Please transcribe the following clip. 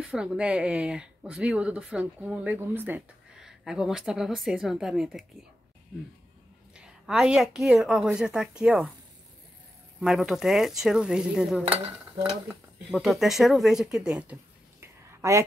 Frango, né? Os miúdos do frango com legumes dentro. Aí vou mostrar pra vocês o andamento aqui. Aí aqui, o arroz já tá aqui, ó. Mas botou até cheiro verde dentro. Botou até cheiro verde aqui dentro. Aí